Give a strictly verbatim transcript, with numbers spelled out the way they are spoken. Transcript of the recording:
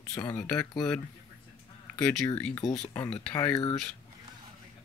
On the deck lid, Goodyear Eagles on the tires.